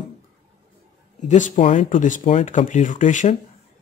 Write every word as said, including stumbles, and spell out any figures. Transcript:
This point to this point, complete rotation.